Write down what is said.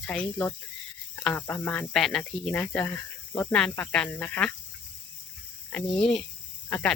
ใช้รถ ประมาณ 8 นาทีนะ จะรถนานกว่ากันนะคะ อันนี้อากาศ